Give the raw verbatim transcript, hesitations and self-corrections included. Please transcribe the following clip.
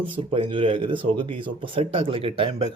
ಸ್ವಲ್ಪ ಇಂಜುರಿ ಆಗಿದೆ. ಸೊ ಹಾಗಾಗಿ ಸ್ವಲ್ಪ ಸೆಟ್ ಆಗಲಿಕ್ಕೆ ಟೈಮ್ ಬೇಕು.